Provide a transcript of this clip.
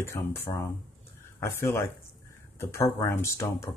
Come from. I feel like the programs don't.